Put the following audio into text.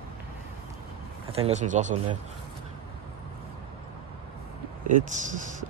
I think this one's also new. It's